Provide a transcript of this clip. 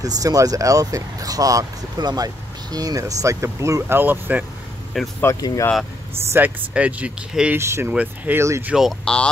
To symbolize elephant cock to put on my penis like the blue elephant in fucking Sex Education with Haley Joel.